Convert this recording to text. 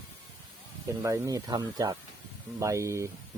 เป็นใบมีดทำจากใบ